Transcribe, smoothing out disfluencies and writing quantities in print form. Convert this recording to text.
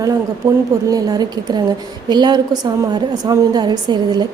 அங்கே பொன் பொருள்னு எல்லாரும் கேட்குறாங்க. எல்லாருக்கும் சாமி வந்து அருள் செய்கிறதில்ல.